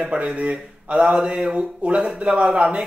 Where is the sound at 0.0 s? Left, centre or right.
Right.